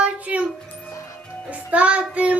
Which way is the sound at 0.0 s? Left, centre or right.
Centre.